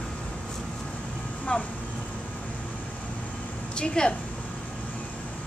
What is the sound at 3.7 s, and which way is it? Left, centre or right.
Speech, centre.